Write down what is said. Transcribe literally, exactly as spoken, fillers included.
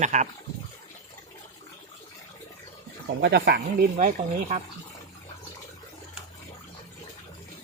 นะครับ ผมก็จะฝังดินไว้ตรงนี้ครับ